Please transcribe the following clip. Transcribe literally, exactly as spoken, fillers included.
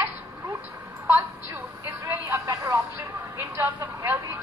Fruit pulp juice is really a better option in terms of healthy.